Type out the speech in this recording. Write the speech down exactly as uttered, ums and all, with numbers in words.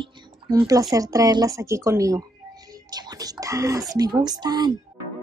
Un placer traerlas aquí conmigo. ¡Qué bonitas! Me gustan.